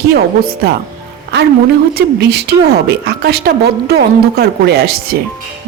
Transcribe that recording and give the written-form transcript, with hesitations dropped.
কি অবস্থা! আর মনে হচ্ছে বৃষ্টিও হবে, আকাশটা বড্ড অন্ধকার করে আসছে।